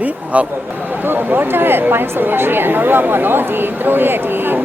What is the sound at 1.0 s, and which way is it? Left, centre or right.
A woman's voice, right.